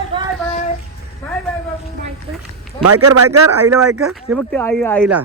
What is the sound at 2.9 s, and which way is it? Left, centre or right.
Speech, right.